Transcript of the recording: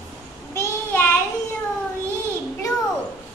B L U E, blue.